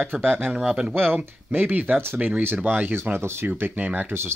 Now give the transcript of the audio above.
For Batman and Robin, well, maybe that's the main reason why he's one of those few big-name actors.